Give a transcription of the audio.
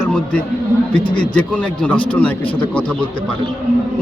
মধ্যে পৃথিবীর যে কোনো একজন রাষ্ট্রনায়কের সাথে কথা বলতে পারেন।